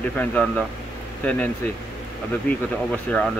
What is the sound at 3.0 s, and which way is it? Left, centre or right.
Speech, centre.